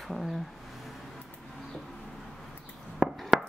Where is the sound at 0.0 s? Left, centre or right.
Centre.